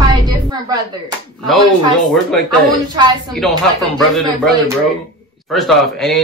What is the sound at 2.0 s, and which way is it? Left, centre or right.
Speech, centre.